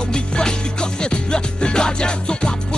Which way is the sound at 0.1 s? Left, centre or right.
Left.